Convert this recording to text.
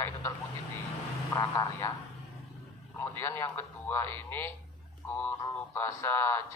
Itu teruji di prakarya. Kemudian yang kedua ini guru bahasa.